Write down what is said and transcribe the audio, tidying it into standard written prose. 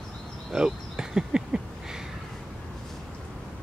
Oh.